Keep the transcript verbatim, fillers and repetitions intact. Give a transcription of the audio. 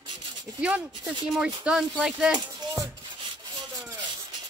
If you want to see more stunts like this,